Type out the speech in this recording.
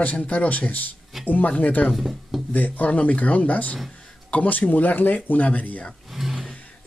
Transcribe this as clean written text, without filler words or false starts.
Presentaros es un magnetrón de horno microondas, cómo simularle una avería.